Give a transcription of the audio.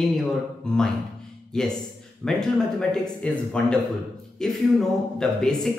In your mind. Yes, mental mathematics is wonderful. If you know the basic